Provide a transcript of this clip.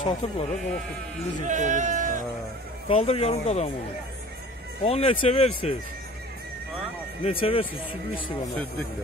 Satıblar, o vaxt lizinqdə olur. Qaldır görüm qadam onu. Onu neçə versiniz? Neçə versiniz? Südlü istiqamət. Südlükdür.